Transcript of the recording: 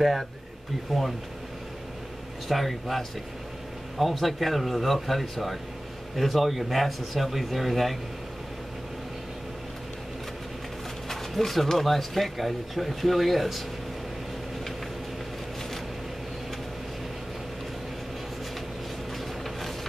Fab preformed styrene plastic, almost like that of the Lavelle Cutty Sark. It is all your mass assemblies and everything. This is a real nice kit, guys. It truly is.